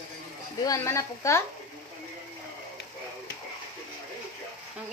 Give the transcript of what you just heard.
Biwan, mana po ka? Ang